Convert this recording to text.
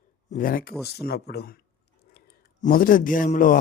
వెనక్కి వస్తున్నప్పుడు మొదటి అధ్యాయంలో.